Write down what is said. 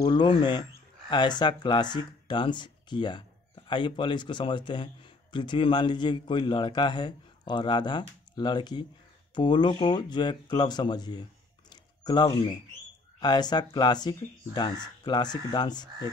पोलो में ऐसा classic dance किया। तो आइए पहले इसको समझते हैं। पृथ्वी मान लीजिए कि कोई लड़का है और राधा लड़की। पोलो को जो है क्लब समझिए, क्लब में ऐसा क्लासिक डांस एक।